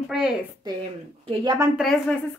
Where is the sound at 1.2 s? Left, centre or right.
Centre.